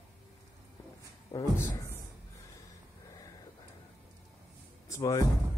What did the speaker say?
1, 2.